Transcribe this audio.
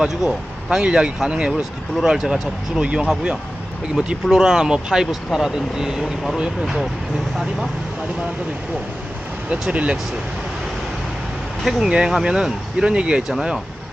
가지고 당일 예약이 가능해요. 그래서 디플로라를 제가 주로 이용하고요. 여기 뭐 디플로라나 뭐 파이브스타라든지 여기 바로 옆에 또 사리마라는 데도 있고 렛츠릴렉스. 태국 여행하면은 이런 얘기가 있잖아요.